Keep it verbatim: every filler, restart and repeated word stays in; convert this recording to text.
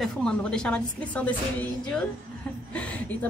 Fumando. Vou deixar na descrição desse vídeo. E também